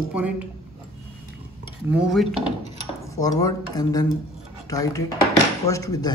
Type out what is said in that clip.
Open it, move it forward and then tight it first with the